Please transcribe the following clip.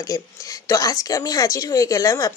তো আজকে আমি হাজির হয়ে গেলাম।